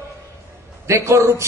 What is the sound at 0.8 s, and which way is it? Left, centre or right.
Speech, right.